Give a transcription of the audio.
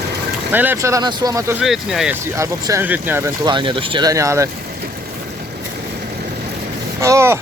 Najlepsza dla nas słoma to żytnia jest, albo pszenżytnia ewentualnie do ścielenia, ale... O!